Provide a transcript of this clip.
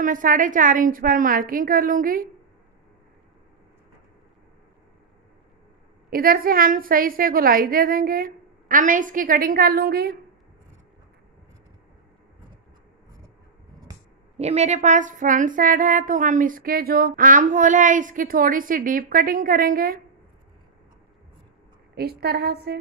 मैं 4.5 इंच पर मार्किंग कर लूँगी। इधर से हम सही से गोलाई दे देंगे। अब मैं इसकी कटिंग कर लूँगी। ये मेरे पास फ्रंट साइड है, तो हम इसके जो आर्म होल है इसकी थोड़ी सी डीप कटिंग करेंगे इस तरह से।